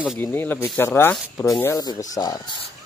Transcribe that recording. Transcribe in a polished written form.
Begini lebih cerah, brownnya lebih besar.